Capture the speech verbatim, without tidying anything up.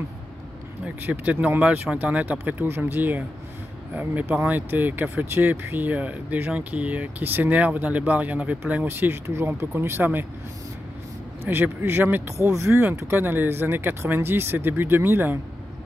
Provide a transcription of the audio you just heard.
Que c'est peut-être normal sur internet, après tout, je me dis, euh, mes parents étaient cafetiers, et puis euh, des gens qui, qui s'énervent dans les bars, il y en avait plein aussi, j'ai toujours un peu connu ça, mais j'ai jamais trop vu, en tout cas dans les années quatre-vingt-dix et début deux mille.